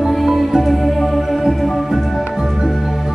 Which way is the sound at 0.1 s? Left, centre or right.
Centre.